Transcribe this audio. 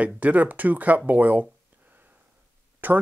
Did a 2-cup boil, turned